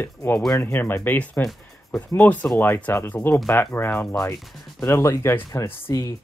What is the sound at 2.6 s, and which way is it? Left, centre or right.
Speech, left.